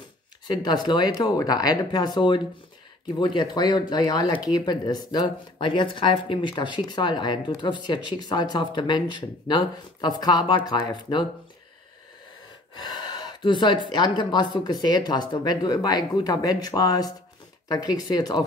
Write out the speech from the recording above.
Sind das Leute oder eine Person, die wo dir treu und loyal ergeben ist, ne? Weil jetzt greift nämlich das Schicksal ein. Du triffst jetzt schicksalshafte Menschen, ne? Das Karma greift, ne? Du sollst ernten, was du gesät hast. Und wenn du immer ein guter Mensch warst, dann kriegst du jetzt auch